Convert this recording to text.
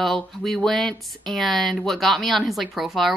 We went, and what got me on his like profile